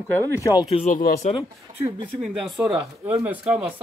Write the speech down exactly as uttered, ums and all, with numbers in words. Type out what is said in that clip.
Koyalım. iki altı yüz oldu varsayalım. Tüy bitiminden sonra ölmez kalmazsa.